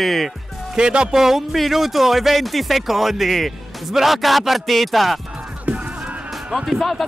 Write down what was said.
Che dopo 1 minuto e 20 secondi sblocca la partita. Non ti salta.